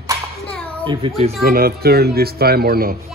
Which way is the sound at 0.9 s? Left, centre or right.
Centre.